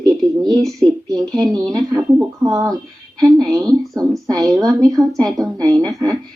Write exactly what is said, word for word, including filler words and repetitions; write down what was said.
สิบเอ็ดถึงยี่สิบ เพียงแค่นี้นะคะ ผู้ปกครองท่านไหนสงสัยหรือว่าไม่เข้าใจตรงไหนนะคะ